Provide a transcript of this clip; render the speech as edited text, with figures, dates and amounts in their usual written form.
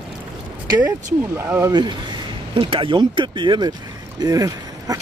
Qué chulada, miren. El cayón que tiene. Miren.